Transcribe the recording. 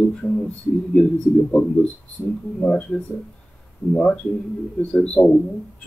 Option, se ele receber um padrão 255, o NAT recebe. O NAT recebe só o.